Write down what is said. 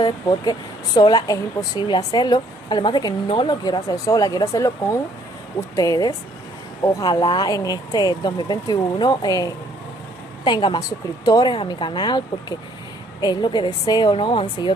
Porque sola es imposible hacerlo. Además de que no lo quiero hacer sola, quiero hacerlo con ustedes. Ojalá en este 2021 tenga más suscriptores a mi canal, porque es lo que deseo, ¿no? Han sido